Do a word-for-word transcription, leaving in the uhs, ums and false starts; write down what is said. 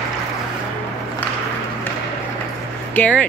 Garrett.